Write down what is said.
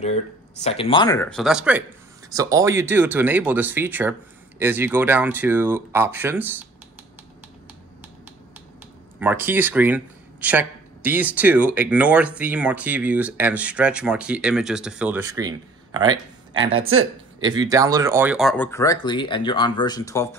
Second monitor. So that's great. So all you do to enable this feature is you go down to options, marquee screen, check these two, ignore theme marquee views and stretch marquee images to fill the screen. All right, and that's it. If you downloaded all your artwork correctly and you're on version 12.